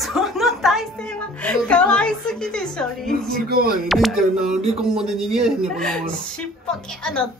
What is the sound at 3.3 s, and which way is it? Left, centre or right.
Speech, right.